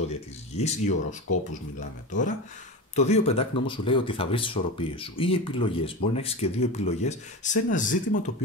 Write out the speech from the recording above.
Ζώδια της γης ή ωροσκόπους μιλάμε τώρα. Το 2 πεντάκτινο όμως σου λέει ότι θα βρεις τις ισορροπίες σου ή επιλογές. Μπορεί να έχεις και δύο επιλογές σε ένα ζήτημα το οποίο